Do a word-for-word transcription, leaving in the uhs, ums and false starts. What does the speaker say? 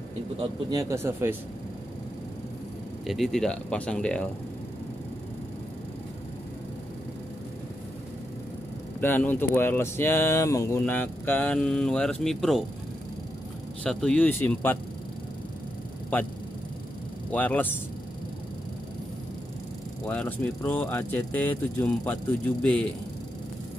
Input outputnya ke surface. Jadi tidak pasang D L. Dan untuk wirelessnya menggunakan wireless Mipro satu U isi empat, empat wireless. Wireless Mipro A C T tujuh empat tujuh B.